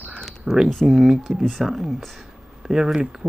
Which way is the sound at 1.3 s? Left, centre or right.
Right.